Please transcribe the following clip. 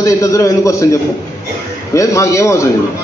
ఇంత దూరం ఎందుకు వస్తుంది చెప్పు? మాకు ఏం అవసరం చెప్పు?